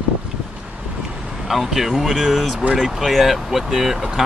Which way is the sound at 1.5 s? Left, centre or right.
Centre.